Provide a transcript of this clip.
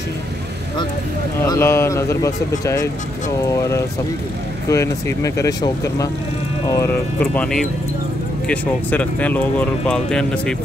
अल्लाह नज़र बद से बचाए और सबको नसीब में करे शौक़ करना, और कुर्बानी के शौक़ से रखते हैं लोग और पालते हैं, नसीब।